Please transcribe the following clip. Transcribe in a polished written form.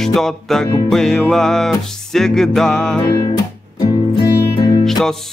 Что так было всегда, что.